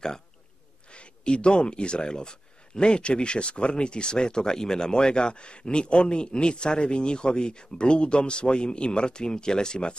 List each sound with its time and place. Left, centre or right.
0.9 s speech: left